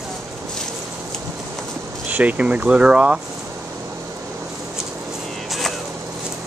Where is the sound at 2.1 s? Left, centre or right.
Right.